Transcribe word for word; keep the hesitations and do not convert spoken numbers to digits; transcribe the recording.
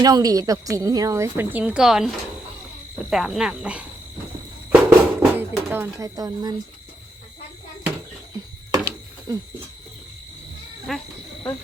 น้องดีตกกินพี่น้องเอ้ยเพิ่นกินก่อน ไปอาบน้ำเลย เลยไปตอนไปตอนมัน อืม อ่ะ